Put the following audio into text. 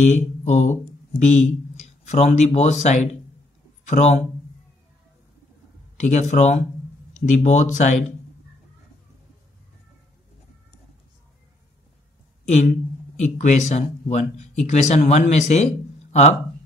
AOB from the both side, from, ठीक है, from the both side in equation 1। Equation 1 में से आप।